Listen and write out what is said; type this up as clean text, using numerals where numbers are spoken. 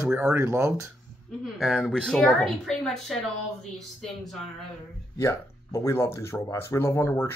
We already loved, and we still love them. We already pretty much said all of these things on our others. Yeah, but we love these robots. We love Wonderworkshop.